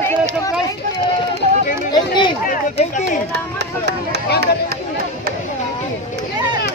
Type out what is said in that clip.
18! 18! Under 18!